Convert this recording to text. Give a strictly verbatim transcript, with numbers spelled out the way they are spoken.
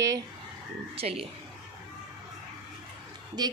चलिए। देख।